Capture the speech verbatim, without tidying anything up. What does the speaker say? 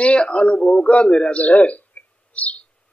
अनुभव का निरादर है।